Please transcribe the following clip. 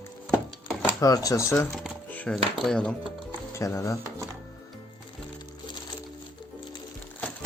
Parçası şöyle koyalım kenara.